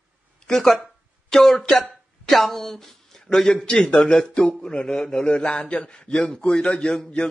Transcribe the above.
គឺគាត់ចូលចិត្តចង់ដូចយើងជិះទៅលើទូកនៅលើឡានអញ្ចឹងយើងអង្គុយទៅយើង។